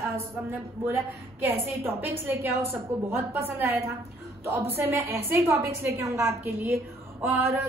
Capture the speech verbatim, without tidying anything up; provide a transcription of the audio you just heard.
सबने बोला कि ऐसे ही टॉपिक्स लेके आओ, सबको बहुत पसंद आया था। तो अब से मैं ऐसे ही टॉपिक्स लेके आऊँगा आपके लिए। और।